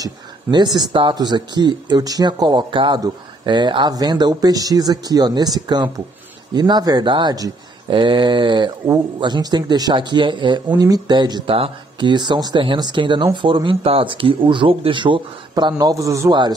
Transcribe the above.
Nesse status aqui, eu tinha colocado a venda UPX aqui, ó, nesse campo. E na verdade, a gente tem que deixar aqui Unlimited, tá? Que são os terrenos que ainda não foram mintados, que o jogo deixou para novos usuários.